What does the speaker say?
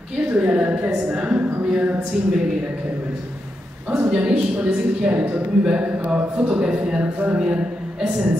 Kérdőjellel kezdem, ami a cím végére került. Az ugyanis, hogy az itt kiállított művek a fotográfiának valamilyen.